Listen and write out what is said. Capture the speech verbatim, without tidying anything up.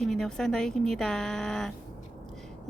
김인의 옥상다육입니다.